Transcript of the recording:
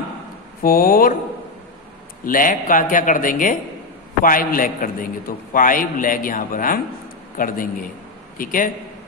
4 लाख का क्या कर देंगे, 5 लाख कर देंगे। तो 5 लाख यहाँ पर हम कर देंगे, ठीक है।